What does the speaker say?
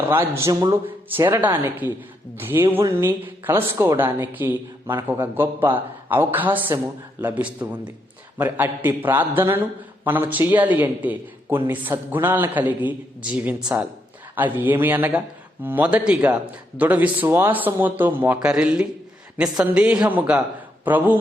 రాజ్యములో చేరడానికి, దేవుణ్ణి కలుసుకోవడానికి మనకు ఒక గొప్ప అవకాశము లభిస్తూ ఉంది. మరి అట్టి ప్రార్థనను మనం చెయ్యాలి అంటే కొన్ని సద్గుణాలను కలిగి జీవించాలి. అవి ఏమి అనగా, మొదటిగా దృఢ విశ్వాసముతో మోకరిల్లి నిస్సందేహముగా ప్రభు.